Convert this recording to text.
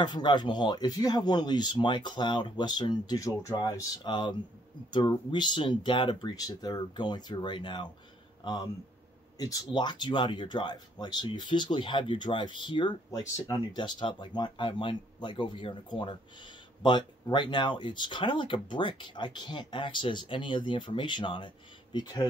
From Garage Mahal, if you have one of these MyCloud Western Digital drives, the recent data breach that they're going through right now, it's locked you out of your drive. Like, so you physically have your drive here, like sitting on your desktop, like I have mine like over here in the corner. But right now it's kind of like a brick. I can't access any of the information on it because